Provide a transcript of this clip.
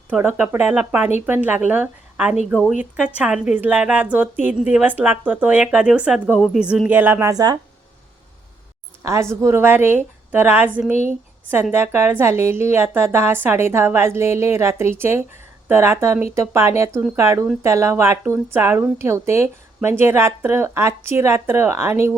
थोडं कपड्याला पाणी पण लागलं आणि गहू इतका छान भिजला ना, जो 3 दिवस लागतो तो एका दिवसात गहू भिजून गेला माझा. आज गुरुवार आहे, तर आज मी संध्याकाळ झालेली, आता 10 10:30 वाजलेले रात्रीचे. तर आता मी तो पाण्यातून काढून त्याला वाटून चाळून ठेवते, म्हणजे रात्र, आजची रात्र आणि.